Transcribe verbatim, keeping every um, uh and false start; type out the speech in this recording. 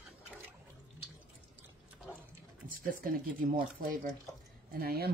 It's just gonna give you more flavor. And I am